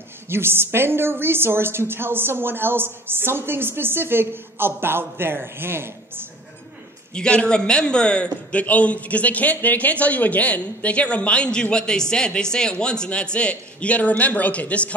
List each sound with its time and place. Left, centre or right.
0.3 s a woman's voice: right
7.2 s a man's voice: centre